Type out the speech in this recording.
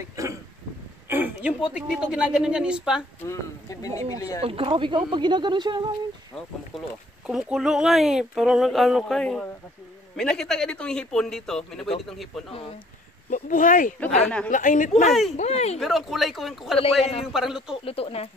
Yung putik dito, ginaganon yan, ispa. Binibili yan. Ay, grabe ka pag ginaganon siya ngayon. Oh, kumukulo. Kumukulo nga eh. Parang nag-ano ka eh. May nakita ka ditong hipon dito. May nabuhay ditong hipon, oo. Buhay. Luto na. Nainit man. Buhay. Pero ang kulay ko, yung kulay yung parang luto. Luto na.